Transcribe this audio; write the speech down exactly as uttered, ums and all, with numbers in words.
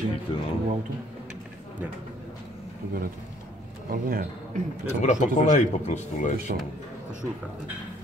Hity, no. Było auto? Nie. To biorę to. Albo nie. Dobra, po kolei po prostu leć. No. Koszulka.